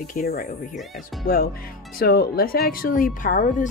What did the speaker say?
Indicator right over here as well. So let's actually power this.